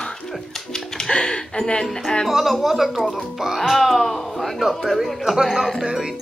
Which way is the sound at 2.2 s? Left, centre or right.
Centre.